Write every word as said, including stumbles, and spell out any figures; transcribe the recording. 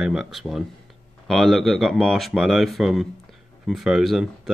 Baymax one. Oh look, I got Marshmallow from from Frozen.